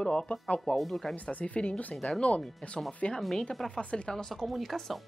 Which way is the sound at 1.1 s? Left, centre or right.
Left.